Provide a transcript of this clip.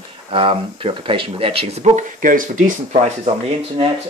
Preoccupation with etchings. The book goes for decent prices on the internet.